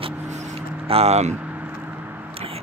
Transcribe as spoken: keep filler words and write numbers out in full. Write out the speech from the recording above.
Um,